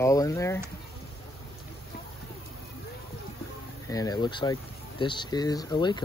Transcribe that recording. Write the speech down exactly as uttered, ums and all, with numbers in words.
All in there. And it looks like this is a lake.